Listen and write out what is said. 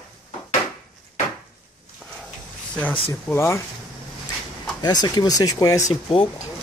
Serra circular. Essa aqui vocês conhecem pouco.